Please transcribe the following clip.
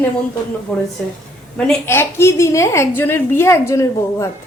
নেমন্তন্ন পড়েছে, মানে একই দিনে একজনের বিয়ে একজনের বউ ভাত।